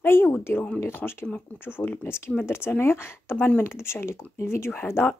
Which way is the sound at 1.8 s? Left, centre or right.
Left.